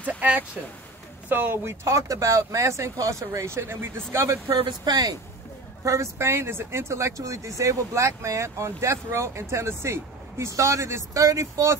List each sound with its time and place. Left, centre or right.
0.0 s a sound: right
1.3 s speech: right
1.9 s speech: right
3.5 s speech: right
5.9 s speech: right
10.5 s speech: right